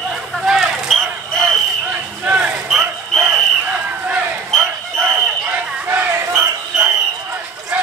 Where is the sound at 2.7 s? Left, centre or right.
Centre.